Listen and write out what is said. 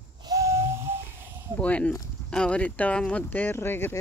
Bueno, ahorita vamos de regreso.